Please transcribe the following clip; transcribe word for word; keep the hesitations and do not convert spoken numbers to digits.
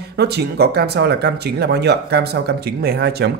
Nốt chín có cam sau là cam chính là bao nhiêu ạ? Cam sau cam chính mười hai chấm.